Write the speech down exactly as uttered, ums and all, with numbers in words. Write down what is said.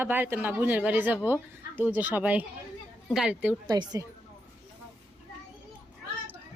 বাড়িতে না, বোনের বাড়ি যাব। তো যে সবাই গাড়িতে উঠতেছে।